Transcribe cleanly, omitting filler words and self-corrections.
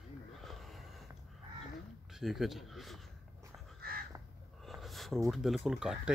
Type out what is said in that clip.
ٹھیک اے جی، فروٹ بالکل گھٹ اے۔